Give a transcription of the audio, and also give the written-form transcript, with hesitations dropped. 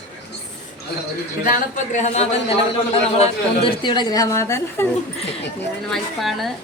ഇതാണ് ഇപ്പൊ ഗൃഹനാഥൻ, നിലവിലുള്ള നമ്മളെ പൂന്തുരുത്തിയുടെ ഗൃഹനാഥൻ. ഞാൻ വൈഫാണ്.